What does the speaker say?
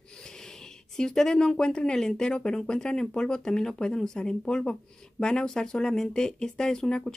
Si ustedes no encuentran el entero, pero encuentran en polvo, también lo pueden usar en polvo. Van a usar solamente, esta es una cucharada.